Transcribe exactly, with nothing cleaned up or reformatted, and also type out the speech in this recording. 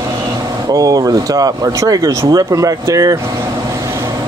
All over the top. Our Traeger's ripping back there.